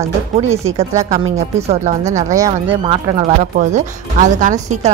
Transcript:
வந்து கூடிய சீக்கிரத்தில் கம்மிங் எபிசோடில் வந்து நிறையா வந்து மாற்றங்கள் வரப்போகுது. அதுக்கான சீக்கிரம்.